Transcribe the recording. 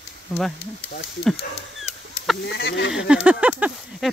Va.